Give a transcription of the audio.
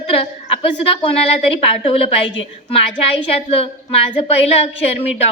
पत्र आपण सुद्धा कोणाला तरी पाठवलं पाहिजे. माझ्या आयुष्यातलं माझं पहिलं अक्षर मी.